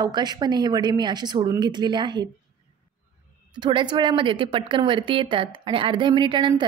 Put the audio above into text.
सावकाशपणे हे वडे मी असे सोडून घेतलेले आहेत. थोड्याच वेळामध्ये ते पटकन वरती येतात आणि अर्ध्या मिनिटानंतर.